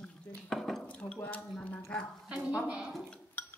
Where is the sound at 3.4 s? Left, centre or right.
Left.